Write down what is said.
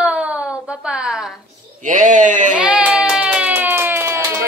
Papa. Yay! Yay!